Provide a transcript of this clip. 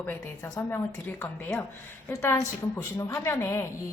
대해서 설명을 드릴 건데요. 일단 지금 보시는 화면에 이